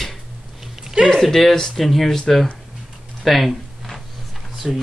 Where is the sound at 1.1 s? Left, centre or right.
Centre.